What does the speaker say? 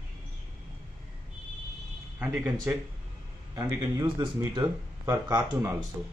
And you can check and you can use this meter for cartoon also.